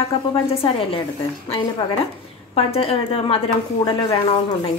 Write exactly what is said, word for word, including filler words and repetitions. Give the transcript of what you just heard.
Cup പഞ്ചസാരയല്ലേ എടുത്ത്, അതിന് പകരം പഞ്ച ഇത് മധുരം കൂടുതൽ വേണമെന്നുണ്ടെങ്കിൽ.